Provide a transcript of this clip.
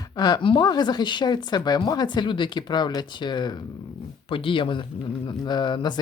Маги захищають себе. Маги — це люди, які правлять подіями на землі.